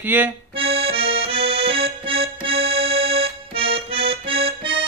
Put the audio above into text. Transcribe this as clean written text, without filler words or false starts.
देखिए।